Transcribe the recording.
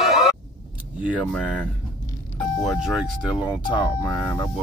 Yeah, man. That boy Drake still on top, man. That boy.